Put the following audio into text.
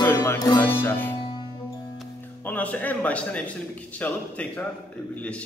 Bölüm arkadaşlar. Ondan sonra en baştan hepsini bir çalıp tekrar birleştireceğiz.